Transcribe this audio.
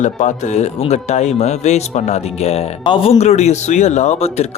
பார்த்து உங்க டைமை வேஸ்ட் பண்ணாதீங்க. அவங்களுடைய சுய லாபத்திற்கு.